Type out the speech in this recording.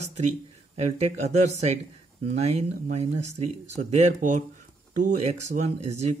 3. I will take other side, 9 minus 3. So therefore 2x1 is equal